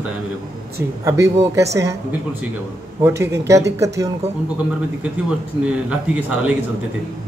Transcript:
बताया मेरे को। जी, अभी वो कैसे हैं? बिल्कुल ठीक है वो। वो ठीक है। क्या दिक्कत थी उनको? उनको कमर में दिक्कत थी, वो लाठी के सहारा लेके चलते थे।